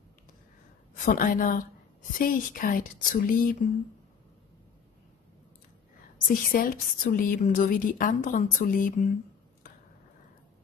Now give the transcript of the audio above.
Von einer Fähigkeit zu lieben, sich selbst zu lieben, sowie die anderen zu lieben.